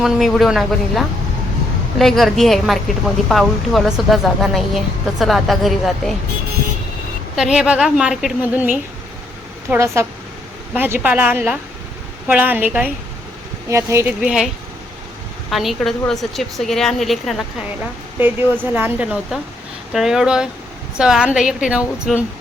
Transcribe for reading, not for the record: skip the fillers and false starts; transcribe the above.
म्हणून मी व्हिडिओ नाही बनवला. लय गर्दी आहे मार्केटमध्ये, पाऊल ठेवायला सुद्धा जागा नाही आहे. तर चला, आता घरी जाते. तर हे बघा, मार्केटमधून मी थोडासा भाजीपाला आणला, फळं आणले काय या थैलीत बी आहे. आणि इकडं थोडंसं चिप्स वगैरे आणले लेकरांना खायला. ते दिवस झालं आणलं नव्हतं, तर एवढं आणलं एकटीनं उचलून.